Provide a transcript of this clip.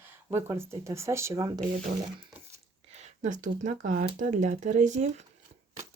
Використайте все, що вам дає доля. Наступна карта для Терезів.